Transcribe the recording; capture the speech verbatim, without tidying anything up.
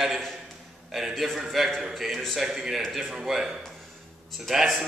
At it at a different vector, okay, intersecting it in a different way. So that's the